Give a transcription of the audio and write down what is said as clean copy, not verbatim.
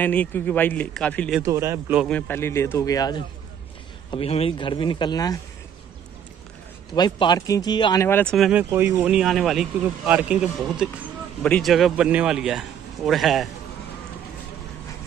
नहीं, क्योंकि भाई काफ़ी लेट हो रहा है, ब्लॉग में पहले लेट हो गया आज। अभी हमें घर भी निकलना है। तो भाई पार्किंग की आने वाले समय में कोई वो नहीं आने वाली, क्योंकि पार्किंग के बहुत बड़ी जगह बनने वाली है और है।